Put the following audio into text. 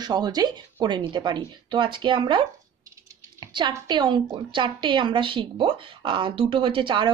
সহজেই করে নিতে পারি। তো আজকে আমরা চারটে অঙ্ক, চারটে আমরা শিখবো। দুটো হচ্ছে চার।